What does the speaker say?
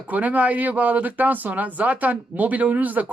Konami ID'yi bağladıktan sonra zaten mobil oyununuzda.